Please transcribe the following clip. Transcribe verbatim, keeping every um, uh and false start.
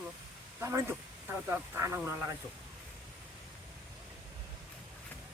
তার মানে তো তারা টানা উনা লাগাইছো।